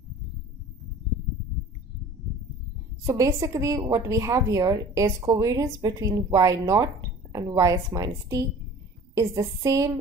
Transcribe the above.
So basically what we have here is covariance between y naught and ys minus t is the same